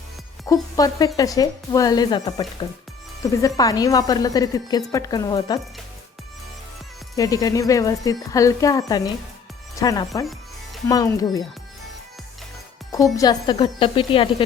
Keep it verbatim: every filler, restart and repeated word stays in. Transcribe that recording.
खूप परफेक्ट असे वळले जातात पटकन. तुम्ही जर पाणी वापरलं तरी तितकेच पटकन वळतात. या ठिकाणी व्यवस्थित हलक्या हाताने छान आपण मळून घेऊया. खूप जास्त घट्ट पीठ या ठिकाणी.